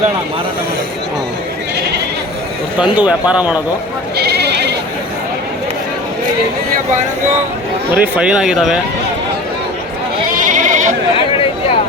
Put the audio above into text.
ಹಾಂ, ಇವ್ರು ತಂದು ವ್ಯಾಪಾರ ಮಾಡೋದು. ಬರೀ ಫೈನ್ ಆಗಿದ್ದಾವೆ.